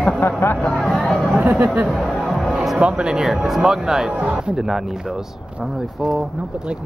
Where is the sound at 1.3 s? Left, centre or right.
Right.